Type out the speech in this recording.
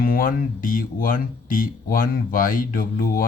M1 D1 T1 by W1।